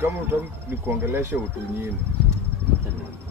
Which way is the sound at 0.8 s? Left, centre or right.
Right.